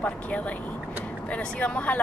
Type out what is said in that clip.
Parqueada ahí. Pero sí vamos a la